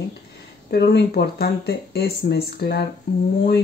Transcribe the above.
Pero lo importante es mezclar muy